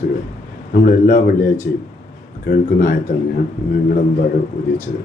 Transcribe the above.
നമ്മളെല്ലാ വെള്ളിയാഴ്ചയും കേൾക്കുന്ന ആയത്താണ് ഞാൻ നിങ്ങളുടെ മുമ്പാകെ ഉദ്ദേശിച്ചത്.